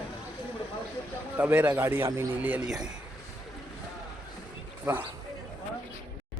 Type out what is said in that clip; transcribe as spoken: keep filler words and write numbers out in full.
Tavera गाडी आम्ही नेलेली आहे.